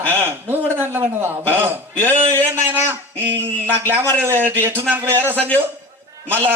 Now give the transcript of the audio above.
నువ్వు కూడా దాంట్లో ఉన్నావా? ఏ నాయనా, నా గ్లామర్ ఎట్టుంది అనుకున్నా ఎరా సంజీవ్ మళ్ళా.